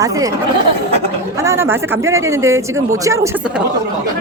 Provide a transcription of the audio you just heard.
하나하나 맛을 감별해야 되는데 지금 뭐 취하러 오셨어요.